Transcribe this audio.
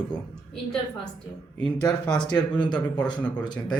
Inter first year. Inter first year পর্যন্ত আপনি পড়াশোনা করেছেন, তাই?